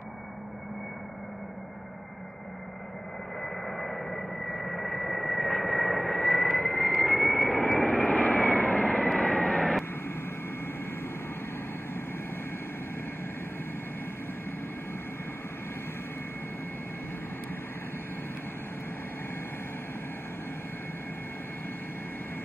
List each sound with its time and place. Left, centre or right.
3.4 s radio: centre
4.2 s a sound: centre
7.0 s vehicle: centre
8.1 s vehicle: left; by 9.8 s centre